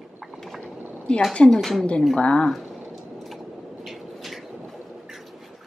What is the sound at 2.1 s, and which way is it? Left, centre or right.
Speech, left.